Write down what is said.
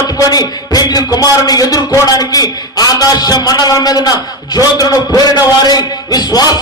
పట్టుకొని పెండ్లి కుమారుని ఎదుర్కోవడానికి ఆకాశ మండలం మీద ఉన్న జ్యోతులను పోలిన వారై విశ్వాస.